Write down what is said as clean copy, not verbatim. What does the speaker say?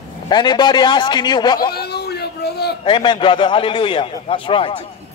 Anybody asking you what? Hallelujah, brother. Amen, brother. Hallelujah. That's right.